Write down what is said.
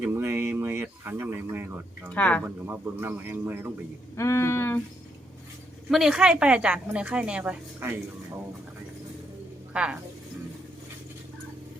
จะเมื่อยเมื่อยเฮ็ดขันยามใดเมื่อยโลดเรา ค่ะ เพิ่นก็มาเบิ่งนำแฮงเมื่อยลงไปอีก อืมมื้อนี้ไข้ไปอาจารย์มื้อนี้ไข้แน่ไป ไข้อยู่แม่ไข้ ค่ะ